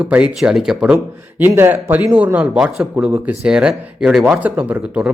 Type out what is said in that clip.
பயிற்சி அளிக்கப்படும். இந்த 11 நாள் வாட்ஸ்அப் குழுவுக்கு சேர என்னுடைய வாட்ஸ்அப் நம்பருக்கு தொடர்பு.